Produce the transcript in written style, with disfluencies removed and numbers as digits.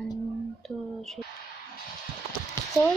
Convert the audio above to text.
1, 2, 3. So